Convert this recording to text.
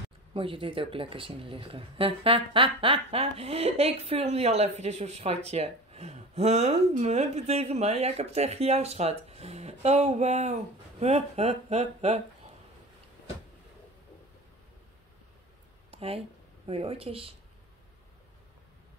Moet je dit ook lekker zien liggen. Ik film die al eventjes, zo'n schatje. Huh? Heb je tegen mij? Ja, ik heb het tegen jou, schat. Oh, wauw. Hey, mooie oortjes.